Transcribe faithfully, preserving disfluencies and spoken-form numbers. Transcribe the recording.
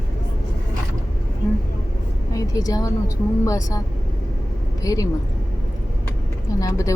હમ. અહીંથી જવાનું છે મોમ્બાસા ફેરીમાં અને આ બધા.